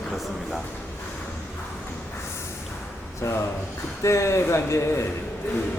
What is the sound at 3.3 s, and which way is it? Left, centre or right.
Speech, left.